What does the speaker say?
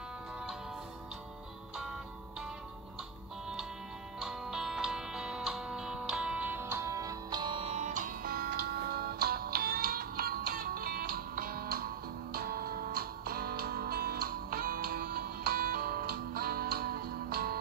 (no speech)